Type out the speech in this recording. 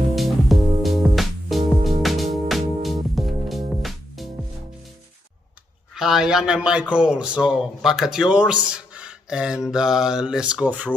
Hi, Anna and Michael. So back at yours, and let's go through.